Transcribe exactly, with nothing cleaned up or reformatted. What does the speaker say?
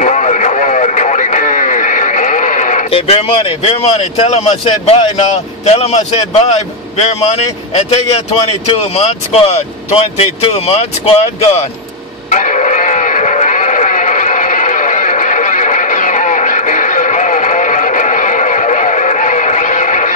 Mod Squad twenty-two. Hey, Beer Money, Beer Money, tell him I said bye now. Tell him I said bye, Beer Money, and take that twenty-two, Mod Squad. twenty-two, Mod Squad gone.